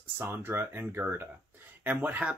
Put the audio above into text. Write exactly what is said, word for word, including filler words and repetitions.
Sandra and Gerda. And what happened?